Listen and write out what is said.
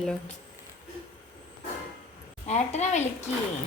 ഏട്ടനെ വിളിക്ക്.